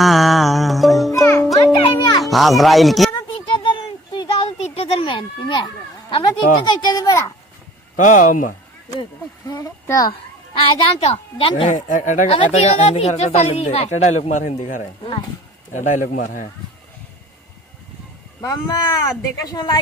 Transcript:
আজরাইল কি? তুই তাহলে তীর্থদের ম্যান, আমরা তীর্থ তীর্থ বেড়া। হ্যাঁ আম্মা। তো জানতো জানতো। এটা হিন্দি খারে একটা ডায়লগ দে, একটা ডায়লগ মার হিন্দি খারে, একটা ডায়লগ মার। হ্যাঁ। মাম্মা দেখাশোনা।